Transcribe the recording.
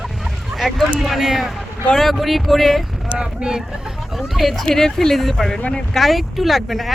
একদম মানে গড়াগড়ি করে আপনি উঠে ঝেড়ে ফেলে দিতে পারবেন, মানে গায়ে একটু লাগবে না।